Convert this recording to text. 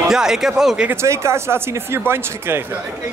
Ja, ik heb ook. Ik heb 2 kaartjes laten zien en 4 bandjes gekregen.